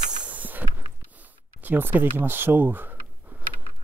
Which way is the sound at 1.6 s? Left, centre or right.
Right.